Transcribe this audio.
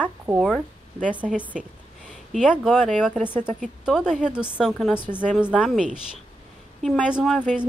A cor dessa receita. E agora eu acrescento aqui toda a redução que nós fizemos da ameixa. E mais uma vez.